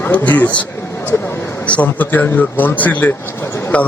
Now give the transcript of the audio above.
গিয়েছে। সম্প্রতি আমি ওর মন্ট্রিলে।